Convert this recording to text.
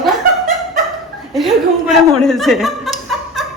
এরকম করে মরেছে।